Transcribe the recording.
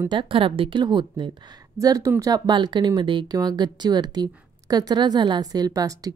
त्या खराब देखील होत नाहीत. जर तुमच्या बाल्कनीमध्ये किंवा गच्चीवरती कचरा झाला असेल, प्लास्टिक.